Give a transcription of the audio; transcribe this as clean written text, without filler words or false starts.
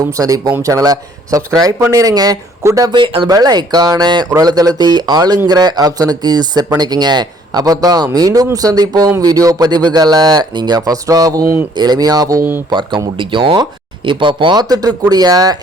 சந்திப்போம் சேனலை சப்ஸ்கிரைப் பண்ணிடுங்க. கூட்டவே அந்த பெல் ஐக்கான ஒரு அழுத்தழுத்தி ஆளுங்கிற ஆப்ஷனுக்கு செட் பண்ணிக்கோங்க. அப்போ தான் மீண்டும் சந்திப்போம் வீடியோ பதிவுகளை நீங்கள் ஃபஸ்ட்டாகவும் எளிமையாகவும் பார்க்க முடியும். இப்போ பார்த்துட்டு இருக்கக்கூடிய.